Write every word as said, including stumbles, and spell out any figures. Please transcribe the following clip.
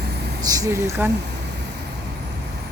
칠 일간.